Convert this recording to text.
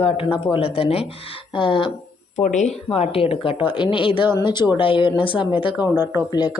വാട്ടണ പോലെ തന്നെ പൊടി വാട്ടിയെടുക്കുക കേട്ടോ. ഇനി ഇത് ഒന്ന് ചൂടായി വരുന്ന സമയത്ത് കൗണ്ടർ ടോപ്പിലേക്ക്